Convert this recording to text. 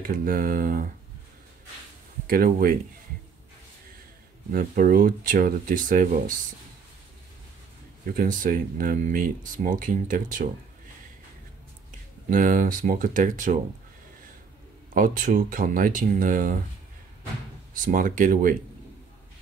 The gateway, the Bluetooth device. You can see the smoking detector, the smoke detector, auto connecting the smart gateway.